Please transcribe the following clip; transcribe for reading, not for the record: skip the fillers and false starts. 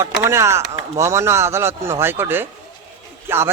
বর্তমানে মহামান্য আদালত হাইকোর্টে।